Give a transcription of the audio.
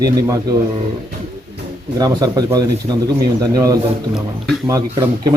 దీన్ని మాకు గ్రామ సర్పంచ్ పదవిని ఇచ్చినందుకు మేము ధన్యవాదాలు తెలుపుతున్నామండి. మాకు ఇక్కడ ముఖ్యమైన.